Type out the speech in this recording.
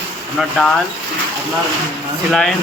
আপনার ডাল, আপনার স্যালাইন।